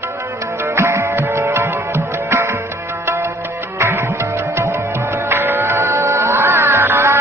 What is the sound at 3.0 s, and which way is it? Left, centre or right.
Music, right.